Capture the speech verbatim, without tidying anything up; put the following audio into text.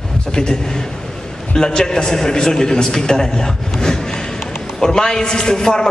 Sapete, la gente ha sempre bisogno di una spintarella. Ormai esiste un farmaco.